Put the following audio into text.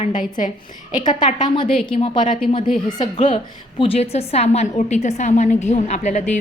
मांडायचं आहे. एका ताटामध्ये किंवा परातीमध्ये हे सगळं पूजेचं सामान, ओटीचं सामान घेऊन आपल्याला देवी.